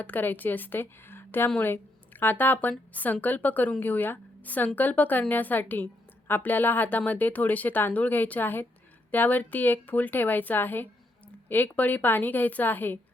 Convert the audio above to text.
करायची असते. त्यामुळे आता आपण संकल्प करून घेऊया. संकल्प करण्यासाठी आपल्याला हातामध्ये थोडेसे तांदूळ घ्यायचे आहेत, त्यावरती एक फूल ठेवायचं आहे, एक पळी पाणी घ्यायचं आहे.